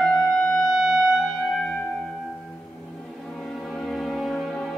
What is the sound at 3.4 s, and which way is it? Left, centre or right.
Music, centre.